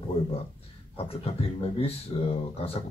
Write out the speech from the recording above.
მოპოვება საბჭოთა ფილმების, განსაკუთრებით.